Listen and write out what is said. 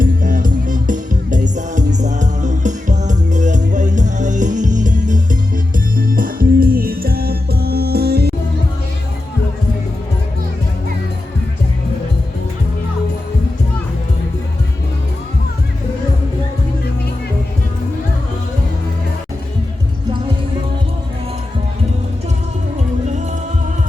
ได้สร้างสาบ้านเมืองไว้ให้ บัดนี้จากไป